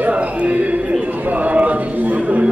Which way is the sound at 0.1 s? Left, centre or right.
Right.